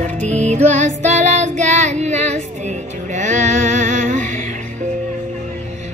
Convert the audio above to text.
Perdido hasta las ganas de llorar.